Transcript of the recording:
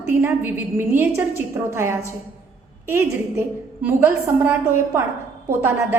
વિવિધ મિનિએચર ચિત્રો થયા છે. એ જ રીતે મુગલ સમ્રાટોએ પણ પોતાના.